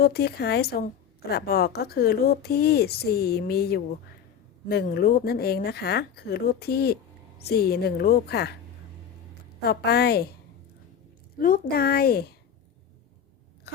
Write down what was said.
รูปที่คล้ายทรงกระบอกก็คือรูปที่ 4 มีอยู่ 1 รูปนั่นเองนะคะ คือรูปที่ 4 1 รูปค่ะ ต่อไป รูปใด